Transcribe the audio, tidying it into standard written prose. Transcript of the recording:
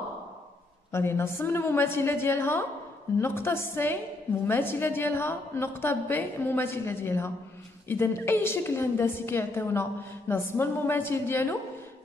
غادي نرسم المماثلة ديالها، النقطة C المماثلة ديالها، النقطة B المماثلة ديالها. إذا اي شكل هندسي كيعطيونا نرسمو المماثل ديالو.